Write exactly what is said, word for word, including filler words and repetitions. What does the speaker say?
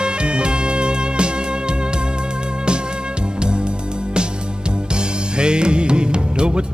Hey, no.